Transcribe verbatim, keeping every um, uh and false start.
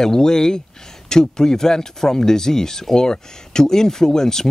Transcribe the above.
A way to prevent from disease or to influence.